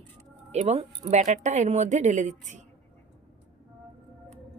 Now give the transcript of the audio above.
এবং ব্যাটারটা এর মধ্যে ঢেলে দিচ্ছি।